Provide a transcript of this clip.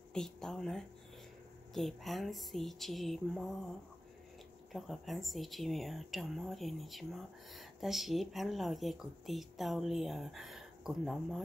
Tì tao nữa chị phán xì chỉ mò cho cái phán xì chỉ trong mò thì này chỉ mò ta chỉ phán lò vậy cũng tì tao liền cũng nó mò.